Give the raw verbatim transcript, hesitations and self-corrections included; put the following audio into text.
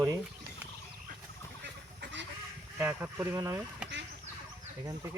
করি এক হাত পরিমাণ আমি এখান থেকে।